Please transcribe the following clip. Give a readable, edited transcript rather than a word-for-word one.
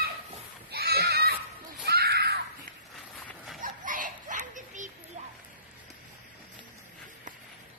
Look what it's trying to beat me up.